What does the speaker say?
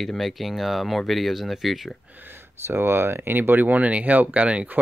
To making more videos in the future. So anybody want any help, got any questions?